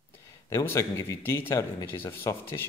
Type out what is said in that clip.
They also can give you detailed images of soft tissue.